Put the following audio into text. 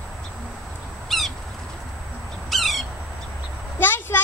Nice.